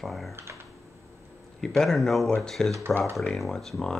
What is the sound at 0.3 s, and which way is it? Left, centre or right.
Speech, right.